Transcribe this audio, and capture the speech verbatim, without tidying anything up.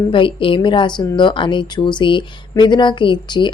పై ఏమి రాసిందో అని చూసి మిథునకి ఇచ్చి.